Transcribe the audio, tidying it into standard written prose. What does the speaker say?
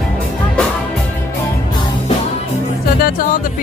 So that's all the